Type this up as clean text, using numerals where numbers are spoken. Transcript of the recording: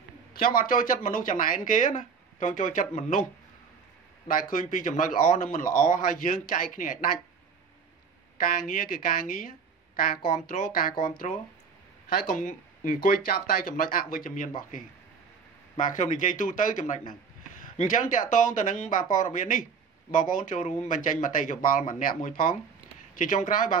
ខ្ញុំអត់ចូលចិត្តមនុស្សចំណែនគេណាខ្ញុំចូលចិត្តមនុស្សដែលឃើញពីចំណុចល្អនិងមិនល្អហើយយើងចែកគ្នាឲ្យដាច់ការងារគឺការងារការគ្រប់គ្រងការគ្រប់គ្រងហើយកុំអង្គុយចាប់តែចំណុចអវិជ្ជមានរបស់គេបាទខ្ញុំនិយាយទូទៅចំណុចហ្នឹងអញ្ចឹងតាក់ទងទៅនឹងបាទព័ត៌មាននេះបងប្អូនចូលរួមបញ្ចេញមតិយោបល់ម្នាក់មួយផងជាចុងក្រោយបាទ។